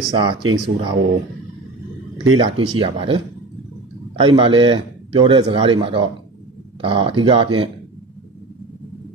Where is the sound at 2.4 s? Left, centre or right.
Right.